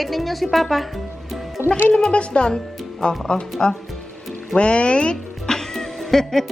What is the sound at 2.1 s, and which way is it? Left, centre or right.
Speech, left.